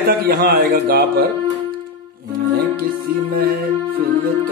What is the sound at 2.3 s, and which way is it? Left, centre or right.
Music, right.